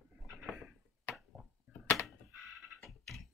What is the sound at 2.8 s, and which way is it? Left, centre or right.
Music, centre.